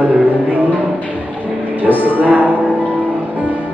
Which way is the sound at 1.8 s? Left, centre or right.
Right.